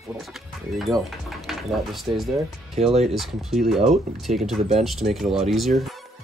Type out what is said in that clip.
There you go. And that just stays there. Tail light is completely out. Taken to the bench to make it a lot easier.